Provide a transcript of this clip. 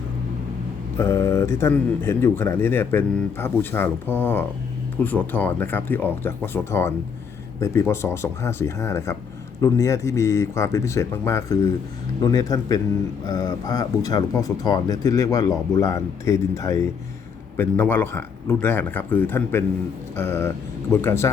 ที่ท่านเห็นอยู่ขณะนี้เนี่ยเป็นพระบูชาหลวงพ่อพุทธโสธรนะครับที่ออกจากวัดโสธร ในปีพ.ศ. 2545 นะครับรุ่นนี้ที่มีความเป็นพิเศษมากๆ คือรุ่นนี้ท่านเป็น พระบูชาหลวงพ่อโสธรเนี่ยที่เรียกว่าหล่อโบราณเทดินไทย เป็นนวโลหะรุ่นแรกนะครับ คือท่านเป็น กระบวนการสร้าง